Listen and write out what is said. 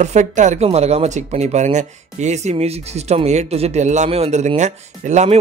பர்ஃபெக்டாக இருக்குது. மறக்காமல் செக் பண்ணி பாருங்கள். AC, music system A to Z எல்லாமே வந்துடுதுங்க. எல்லாமே.